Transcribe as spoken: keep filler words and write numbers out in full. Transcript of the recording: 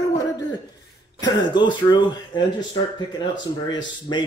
I wanted to go through and just start picking out some various major